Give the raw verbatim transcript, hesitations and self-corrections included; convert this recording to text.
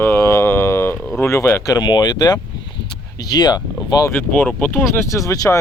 Рульове кермо йде. Є вал відбору потужності, звичайно.